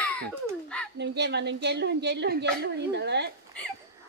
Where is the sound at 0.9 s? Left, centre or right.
Right.